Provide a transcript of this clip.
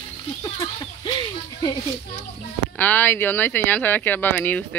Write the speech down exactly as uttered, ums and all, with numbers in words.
Ay, Dios, no hay señal, ¿sabe qué va a venir usted?